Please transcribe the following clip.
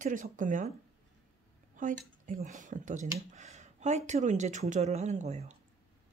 를 섞으면 이거 안 떠지네요. 화이트로 이제 조절을 하는 거예요.